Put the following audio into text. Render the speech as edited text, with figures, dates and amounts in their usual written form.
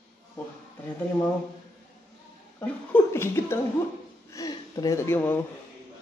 Wah, ternyata dia mau. Aduh, digigit tangan gua. Ternyata dia mau.